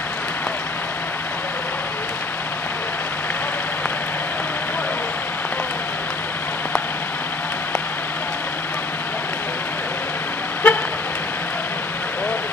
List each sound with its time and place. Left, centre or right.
10.6 s vehicle: left